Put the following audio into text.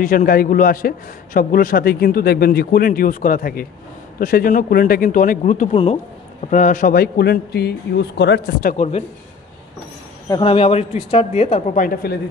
Return গাড়িগুলো আসে সবগুলোর সাথেই কিন্তু দেখবেন যে কুলেন্ট ইউজ করা থাকে। তো সেই জন্য কুলেন্টটা কিন্তু অনেক গুরুত্বপূর্ণ, আপনারা সবাই কুলেন্টটি ইউজ করার চেষ্টা করবেন। এখন আমি আবার একটু স্টার্ট দিয়ে তারপর পানিটা ফেলে দিচ্ছি।